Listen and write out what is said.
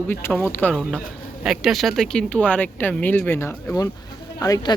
খুবই চমৎকার ওড়না, একটার সাথে কিন্তু আরেকটা মিলবে না। এবং আরেকটা।